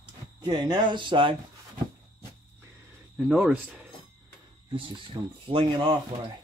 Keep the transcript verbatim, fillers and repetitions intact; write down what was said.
Okay, now this side, I noticed this just come flinging off when I